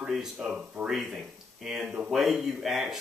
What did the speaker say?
Of breathing and the way you actually